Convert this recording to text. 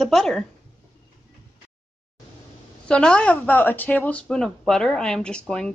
The butter. So now I have about a tablespoon of butter. I am just going